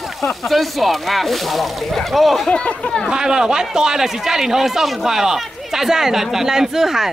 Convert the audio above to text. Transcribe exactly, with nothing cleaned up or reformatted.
真爽啊！哦，快无？阮大就是遮尔豪爽，快无？赞赞赞！男子汉。